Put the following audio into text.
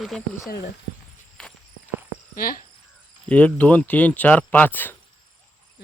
ते आपली शरड. एक, दोन, तीन, चार, पाच.